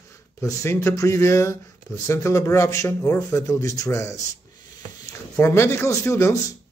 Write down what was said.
placenta previa, placental abruption, or fetal distress. For medical students,